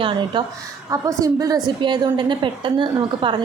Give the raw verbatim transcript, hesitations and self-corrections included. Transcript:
ആണ് കേട്ടോ. അപ്പോൾ സിമ്പിൾ റെസിപ്പി ആയതുകൊണ്ട് തന്നെ പെട്ടെന്ന് നമുക്ക് പറഞ്ഞു.